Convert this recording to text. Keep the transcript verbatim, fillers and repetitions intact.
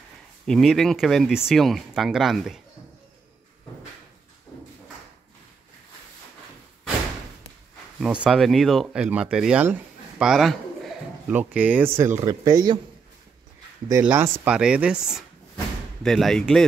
Y miren qué bendición tan grande. Nos ha venido el material para lo que es el repello de las paredes de la iglesia.